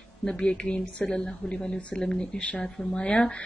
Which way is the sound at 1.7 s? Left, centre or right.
Left.